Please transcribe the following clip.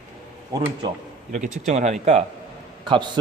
오른쪽 이렇게 측정을 하니까 값은